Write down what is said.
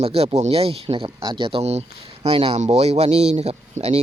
มะเขือพวงใหญ่นะครับ อาจจะต้องให้น้ำบ่อยว่านี้นะครับ อันนี้